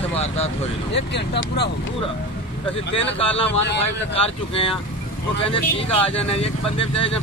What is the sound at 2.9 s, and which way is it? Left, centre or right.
Speech, centre.